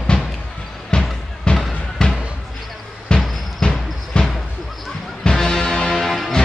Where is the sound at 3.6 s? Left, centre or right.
Left.